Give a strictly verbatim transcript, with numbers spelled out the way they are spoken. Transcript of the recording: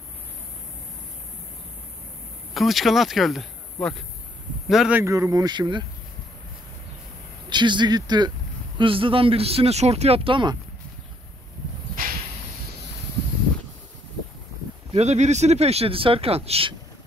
Kılıç kanat geldi. Bak. Nereden görüyorum onu şimdi? Çizdi gitti. Hızlıdan birisine sortu yaptı ama. Ya da birisini peşledi Serkan. Şş.